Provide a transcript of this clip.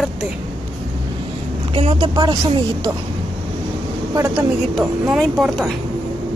Verte. ¿Por qué no te paras, amiguito? Párate, amiguito. No me importa.